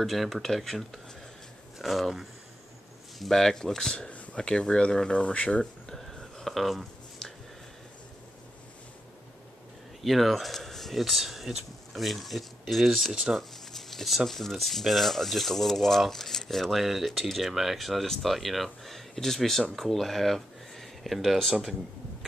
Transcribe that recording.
And protection. Back looks like every other Under Armour shirt. You know, it's I mean, it's not, it's something that's been out just a little while, and it landed at TJ Maxx, and I just thought, you know, it'd just be something cool to have, and something